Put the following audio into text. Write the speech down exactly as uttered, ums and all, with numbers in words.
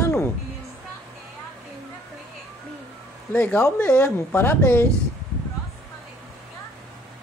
Legal mesmo, parabéns.